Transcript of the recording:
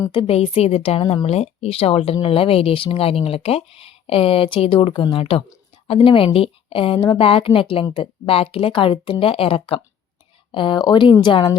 Base ചെയ്തിട്ടാണ് നമ്മൾ ഈ ഷോൾഡറിനുള്ള വേരിയേഷനും കാര്യങ്ങളൊക്കെ ചെയ്ത് കൊടുക്കുന്നത് കേട്ടോ. അതിനു വേണ്ടി നമ്മൾ back neck length, ബാക്കിലെ കഴുത്തിന്റെ ഇറക്കം 1 ഇഞ്ചാണെന്ന്.